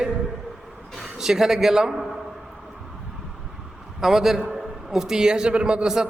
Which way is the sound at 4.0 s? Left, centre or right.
Centre.